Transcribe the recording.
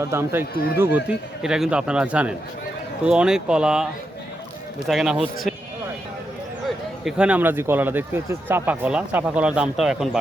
দামটা একটু ঊর্ধ্বগতি, এটা কিন্তু আপনারা জানেন। তো অনেক কলা বেচাকেনা হচ্ছে। এখানে আমরা যে কলাটা দেখতে পাচ্ছি চাপা কলা, চাপা কলার দামটাও এখন।